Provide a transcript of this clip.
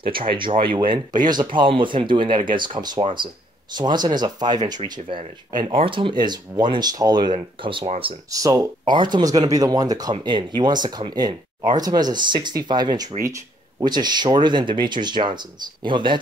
to try to draw you in. But here's the problem with him doing that against Cub Swanson. Swanson has a 5-inch reach advantage, and Artem is 1 inch taller than Cub Swanson. So Artem is going to be the one to come in. He wants to come in. Artem has a 65-inch reach, which is shorter than Demetrious Johnson's. You know, that